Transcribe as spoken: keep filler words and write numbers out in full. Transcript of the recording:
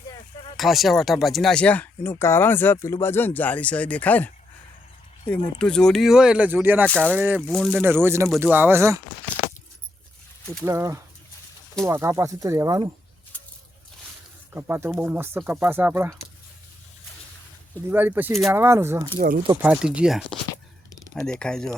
ખાસા વાટા ભાજી નાખ્યા. એનું કારણ છે, પેલું બાજુ ને જાળી છે, એ દેખાય ને, એ મોટું જોડિયું હોય એટલે જોડિયાના કારણે ભૂંડ ને રોજ ને બધું આવે છે. એટલે થોડું આગા પાછું તો રહેવાનું. કપા તો બહુ મસ્ત કપાસ છે આપણા. દિવાળી પછી વેણવાનું છે. જો હરું તો ફાટી ગયા, આ દેખાય જો.